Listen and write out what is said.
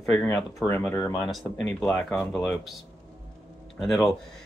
Figuring out the perimeter minus any black envelopes, and it'll